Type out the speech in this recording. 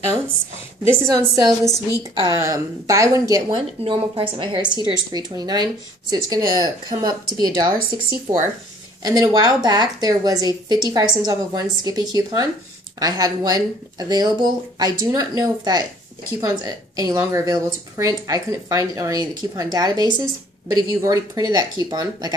Ounce. This is on sale this week. Buy one, get one. Normal price at my Harris Teeter is $3.29, so it's going to come up to be $1.64. And then a while back, there was a 55 cents off of one Skippy coupon. I had one available. I do not know if that coupon's any longer available to print. I couldn't find it on any of the coupon databases. But if you've already printed that coupon, like